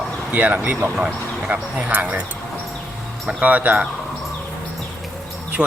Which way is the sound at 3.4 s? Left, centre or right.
Right.